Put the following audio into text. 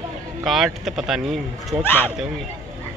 काट तो पता नहीं, चोंच मारते होंगे।